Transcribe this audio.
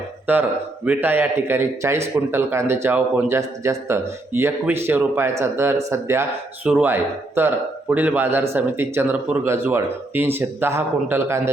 तर विटा या ठिकाणी 40 क्विंटल कांद्याची आवक होऊन जास्तीत जास्त 2100 रुपयाचा दर सध्या सुरू आहे. तर पुढील बाजार समिती चंद्रपूर गजवड 310 क्विंटल कांद्या.